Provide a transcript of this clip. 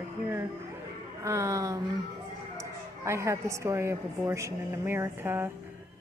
Here. I have the story of abortion in America.